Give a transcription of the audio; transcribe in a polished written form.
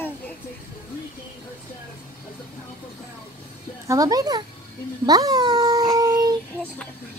Ah, bye-bye na. Bye!